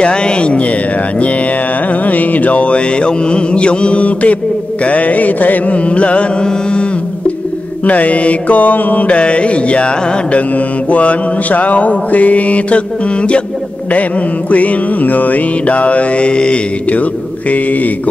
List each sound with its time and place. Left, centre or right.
0.0 s music: left
1.9 s mantra: left
5.8 s mantra: left
7.8 s mantra: left
9.0 s music: left
10.5 s mantra: left
14.5 s mantra: left
16.9 s mantra: left